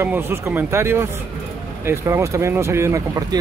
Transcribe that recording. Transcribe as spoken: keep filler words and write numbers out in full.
Sus comentarios. Esperamos también nos ayuden a compartir.